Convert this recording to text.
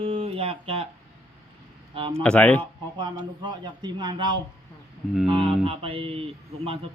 อยากจะมา อาศัย ขอความอนุเคราะห์จากทีมงานเรา อืม พาไปโรงพยาบาลส